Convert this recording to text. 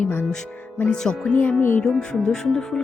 মানুষ। মানে যখনই আমি এইরকম সুন্দর সুন্দর ফুল।